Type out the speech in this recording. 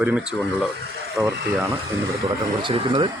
ഒരുമിച്ച് കൊണ്ടുള്ള പ്രവൃത്തിയാണ് ഇന്നിവിടെ തുടക്കം കുറിച്ചിരിക്കുന്നത്.